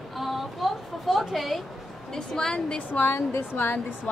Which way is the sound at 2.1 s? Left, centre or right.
Centre.